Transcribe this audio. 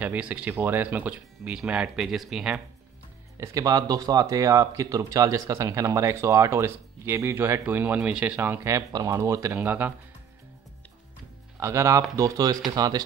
भी 64 है, इसमें कुछ बीच में ऐड पेजेस भी हैं। इसके बाद दोस्तों आते हैं आपकी तुरुपचाल, जिसका संख्या नंबर है 108 और ये भी जो है 2 in 1 विशेषांक है परमाणु और तिरंगा का। अगर आप दोस्तों इसके साथ इस